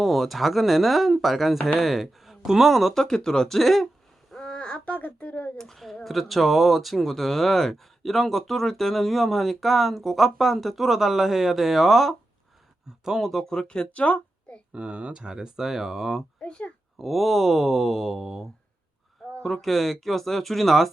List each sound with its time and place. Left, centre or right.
0.0 s speech: centre
2.9 s speech: centre
4.4 s speech: left
5.5 s speech: centre
13.4 s speech: centre
14.7 s speech: right; by 16.2 s centre
16.4 s a child's voice: left
17.0 s speech: centre
19.2 s a sound: centre
19.6 s speech: centre